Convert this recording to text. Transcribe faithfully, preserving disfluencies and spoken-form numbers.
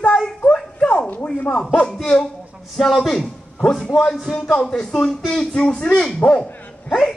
来滚到位吗？无毋对，城楼顶可是晚清教的孙子就是你无？嘿。